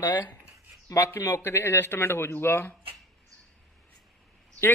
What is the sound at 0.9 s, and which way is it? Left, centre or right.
Speech, left.